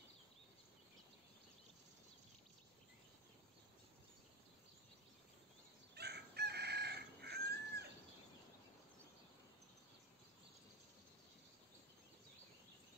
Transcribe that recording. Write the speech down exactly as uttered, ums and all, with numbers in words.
(no speech)